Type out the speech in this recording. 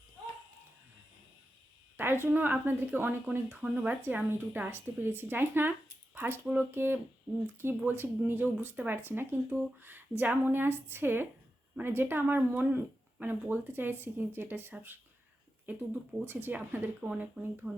তার জন্য আপনাদেরকে অনেক অনেক ধন্যবাদ যে আমি এটুকুটা আসতে পেরেছি। জানি না ফার্স্ট ব্লগে কী বলছি নিজেও বুঝতে পারছি না, কিন্তু যা মনে আসছে, মানে যেটা আমার মন মানে বলতে চাইছি কি যেটা এত দূর পৌঁছেছি, আপনাদেরকে অনেক অনেক ধন্যবাদ।